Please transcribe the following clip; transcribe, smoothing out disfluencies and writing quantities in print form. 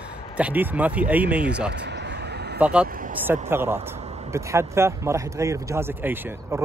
تحديث ما في اي ميزات، فقط سد ثغرات. بتحدثه ما راح يتغير في جهازك اي شيء.